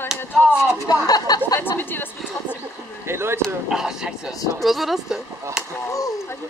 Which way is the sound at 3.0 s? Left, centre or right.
Right.